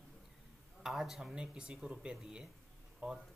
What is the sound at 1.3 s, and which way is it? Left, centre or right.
Speech, centre.